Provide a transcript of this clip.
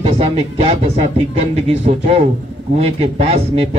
दशा में क्या दशा थी, गंदगी सोचो, कुएं के पास में।